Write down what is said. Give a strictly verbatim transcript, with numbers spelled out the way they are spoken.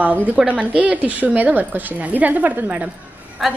ఇది కూడా మనకి టిష్యూ మీద వర్క్ వచ్చిందండి. ఇది ఎంత పడుతుంది మేడం? అది.